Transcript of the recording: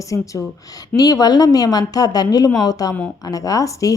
నివసించు, నీ వలన మేమంతా ధన్యులమవుతాము అనగా శ్రీ.